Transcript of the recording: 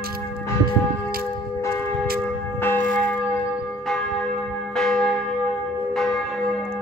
(no speech)